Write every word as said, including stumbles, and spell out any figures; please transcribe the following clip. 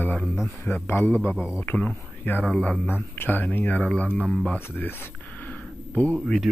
Yararlarından ve ballı baba otunun yararlarından, çayının yararlarından bahsedeceğiz. Bu video.